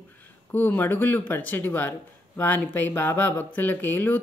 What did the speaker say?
మడుగులు పరిచెడివారు. వానిపై బాబా భక్తులకేలు.